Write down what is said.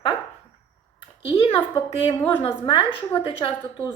Так? І навпаки, можна зменшувати частоту.